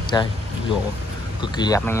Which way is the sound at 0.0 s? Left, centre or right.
Centre.